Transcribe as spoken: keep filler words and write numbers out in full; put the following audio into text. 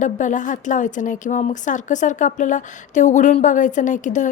डब्याला हात लावायचा नाही किंवा मग सारखं सारखं आपल्याला ते उघडून बघायचं नाही की ध.